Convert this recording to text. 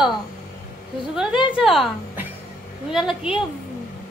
শুশু করে দিয়েছ তুমি? তাহলে কি?